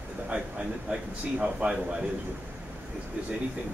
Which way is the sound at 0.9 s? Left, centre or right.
Centre.